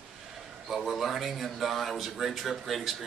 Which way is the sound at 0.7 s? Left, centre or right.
Centre.